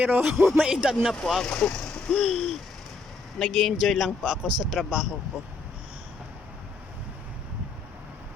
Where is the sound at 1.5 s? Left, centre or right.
Centre.